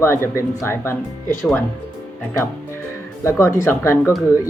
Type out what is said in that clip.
ว่าจะเป็นสายพันธุ์ H1 นะครับ แล้วก็ที่สำคัญก็คือ